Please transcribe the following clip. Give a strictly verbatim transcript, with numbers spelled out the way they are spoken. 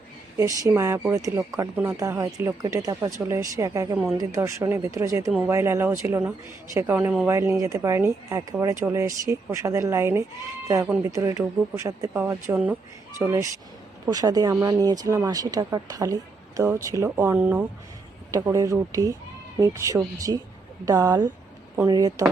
এসছি মায়াপুরে, তিলক কাটবো না তা হয়। তিলক কেটে তারপর চলে এসেছি একে একে মন্দির দর্শনে। ভেতরে যেহেতু মোবাইল অ্যালাউ ছিল না, সে কারণে মোবাইল নিয়ে যেতে পারিনি। একেবারে চলে এসেছি প্রসাদের লাইনে। তো এখন ভিতরে ঢুকবো প্রসাদ পাওয়ার জন্য চলে এসেছি। প্রসাদে আমরা নিয়েছিলাম আশি টাকার থালি। তো ছিল অন্ন, একটা করে রুটি, মিক্স সবজি, ডাল, পনিরের তরকারি।